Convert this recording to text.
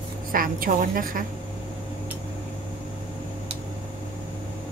3 ช้อนนะคะ